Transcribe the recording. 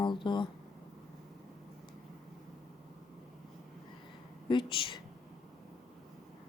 Oldu. 3.